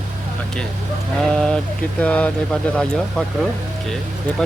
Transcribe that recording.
Okey. Kita daripada saya, Fakrul. Okey. Daripada